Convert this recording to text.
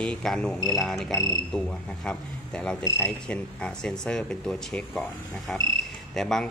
การหน่วงเวลาในการหมุนตัวนะครับ แต่เราจะใช้เซนเซอร์เป็นตัวเช็คก่อนนะครับ แต่บาง